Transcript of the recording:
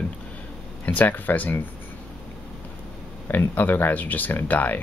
And sacrificing, and other guys are just going to die.